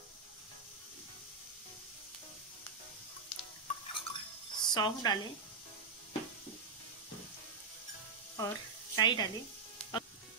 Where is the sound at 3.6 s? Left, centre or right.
Centre.